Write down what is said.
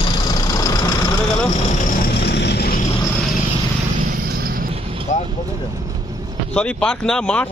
চলে গেল। Sorry, park না, মাঠ।